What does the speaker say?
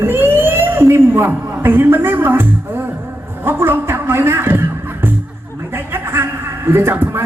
นิ่มนิ่มว่ะ ตีนมันนิ่มเหรอ เออ ขอกูลองจับหน่อยนะ ไม่ได้แอคหัน มึงจะจับทำไม